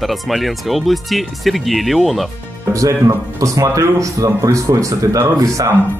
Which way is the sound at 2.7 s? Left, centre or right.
Right.